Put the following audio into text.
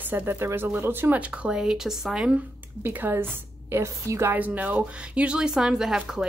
Said that there was a little too much clay to slime, because if you guys know, usually slimes that have clay